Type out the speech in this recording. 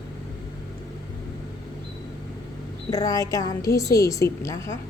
รายการที่40นะคะ